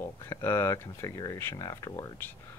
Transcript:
configuration afterwards.